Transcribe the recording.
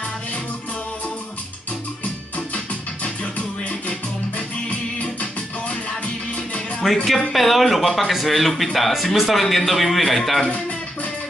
Güey, qué pedo lo guapa que se ve Lupita. Así me está vendiendo Bibi Gaytán.